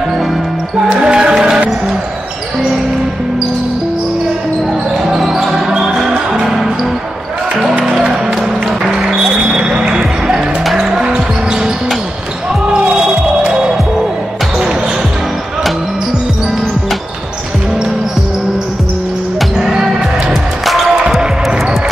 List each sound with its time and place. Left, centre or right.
0.7 s basketball bounce: centre
5.0 s basketball bounce: centre
5.7 s music: centre
7.8 s music: centre
10.8 s basketball bounce: centre
19.6 s music: centre